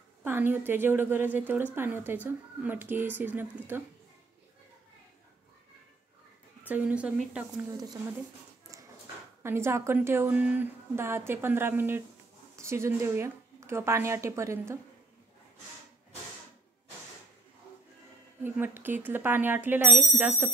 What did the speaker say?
पाणी होते, जेवढं गरज आहे तेवढंच पाणी ओतायचं मटकी शिजण्यापुरतं. चवीनुसार मीठ टाकून घेऊ त्याच्यामध्ये आणि झाकण ठेवून 10 ते 15 मिनिट शिजून देऊया किंवा पाणी आटेपर्यंत. मटकीतलं पाणी आटलेलं आहे, जास्त.